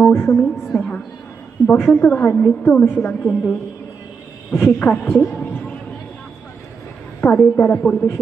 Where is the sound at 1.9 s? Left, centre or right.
Centre.